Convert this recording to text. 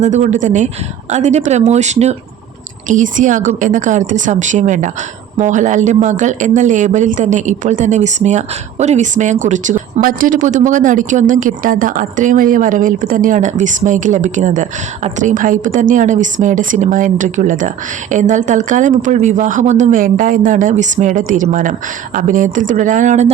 കൊണ്ട് തന്നെ അതിന്റെ പ്രമോഷന് ഈസിയാകും എന്ന കാര്യത്തിൽ സംശയം വേണ്ട. മോഹൻലാലിന്റെ മകൾ എന്ന ലേബലിൽ തന്നെ ഇപ്പോൾ തന്നെ വിസ്മയ ഒരു വിസ്മയം കുറിച്ചു. മറ്റൊരു പുതുമുഖ നടിക്കൊന്നും കിട്ടാത്ത അത്രയും വലിയ വരവേൽപ്പ് തന്നെയാണ് വിസ്മയയ്ക്ക് ലഭിക്കുന്നത്. അത്രയും ഹൈപ്പ് തന്നെയാണ് വിസ്മയുടെ സിനിമ എൻട്രിക്കുള്ളത്. എന്നാൽ തൽക്കാലം ഇപ്പോൾ വിവാഹമൊന്നും വേണ്ട എന്നാണ് വിസ്മയുടെ തീരുമാനം. അഭിനയത്തിൽ തുടരാനാണെന്ന്.